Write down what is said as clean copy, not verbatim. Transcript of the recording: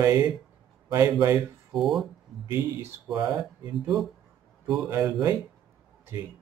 By pi by 4 d square into 2L by 3।